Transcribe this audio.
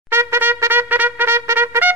(no speech)